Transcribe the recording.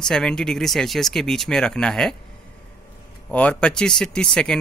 70 degree Celsius के बीच में रखना है और 25 से 30 सेकेंड।